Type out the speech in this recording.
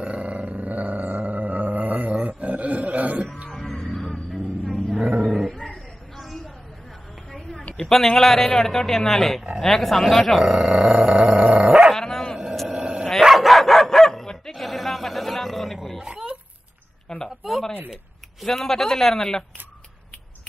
ഇപ്പൊ നിങ്ങൾ ആരേലും അടുത്തോട്ട് ചെന്നാലേ അയാൾക്ക് സന്തോഷമാവും. കാരണം അയാൾക്ക് ഒറ്റയ്ക്ക് എതിരിടാൻ പറ്റത്തില്ല എന്ന് തോന്നിപ്പോയി. കണ്ടോ, ഞാൻ പറഞ്ഞില്ലേ ഇതൊന്നും പറ്റത്തില്ലായിരുന്നല്ലോ.